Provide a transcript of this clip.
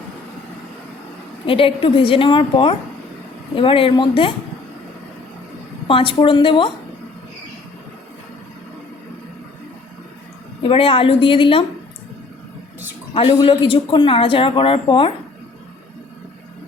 এটা একটু ভেজে নেওয়ার পর এবার এর মধ্যে পাঁচ ফোড়ন দেব। এবারে আলু দিয়ে দিলাম। আলুগুলো কিছুক্ষণ নাড়াচাড়া করার পর।